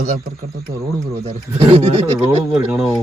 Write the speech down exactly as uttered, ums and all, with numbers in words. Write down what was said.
પર કરતા તો રોડ ઉપર વધારે. રોડ ઉપર ઘણો.